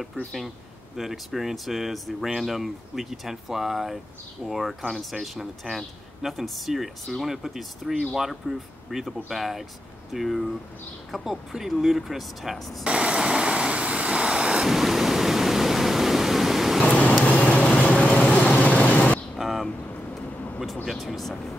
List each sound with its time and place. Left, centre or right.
0.9 s speech: centre
12.8 s vehicle: right; by 16.8 s centre
16.8 s vehicle: left
19.3 s a sound: centre
20.9 s speech: centre